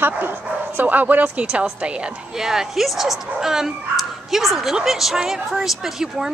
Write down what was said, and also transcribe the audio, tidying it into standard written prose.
Puppy. So what else can you tell us, Diane? Yeah, he's just, he was a little bit shy at first, but he warmed